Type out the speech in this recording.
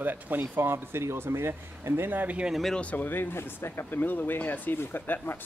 That $25 to $30 a metre. And then over here in the middle, so we've even had to stack up the middle of the warehouse here. We've got that much